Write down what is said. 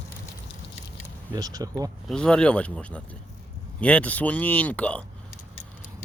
Wiesz, Krzychu? To zwariować można, ty. Nie, to słoninka.